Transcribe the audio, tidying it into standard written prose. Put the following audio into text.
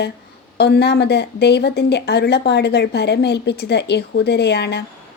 ഒന്നാമത് ദൈവത്തിന്റെ അരുളപ്പാടുകൾ ഭരമേൽപ്പിച്ചത് യഹൂദരെയാണ്.